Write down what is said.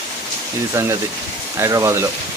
ఇది సంగతి హైదరాబాద్లో.